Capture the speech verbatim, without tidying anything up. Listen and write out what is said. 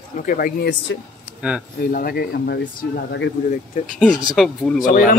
লোকে বাইক নিয়ে এসছে। হ্যাঁ, এই লাদাখে আমরা এসেছি লাদাখের পুজো দেখতে। সব ভুল। সবাই।